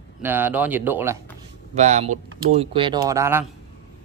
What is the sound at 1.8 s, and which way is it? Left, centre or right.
Speech, right.